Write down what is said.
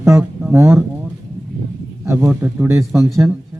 Talk more about today's function.